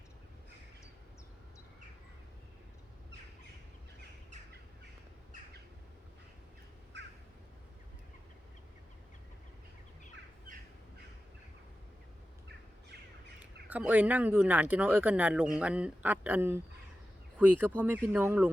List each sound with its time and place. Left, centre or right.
6.9 s crow: right
13.4 s speech: centre